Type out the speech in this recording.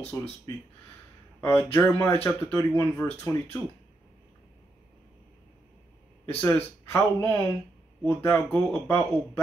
So to speak. Jeremiah chapter 31 verse 22. It says, "How long wilt thou go about, O